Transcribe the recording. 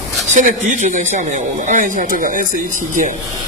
现在底纸在下面，我们按一下这个 SET 键。